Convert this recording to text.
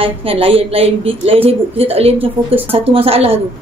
kan, layan layan layan sibuk. Kita tak boleh macam fokus satu masalah tu.